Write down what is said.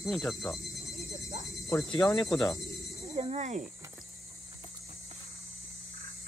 逃げちゃった。これ違う猫だ。じゃない。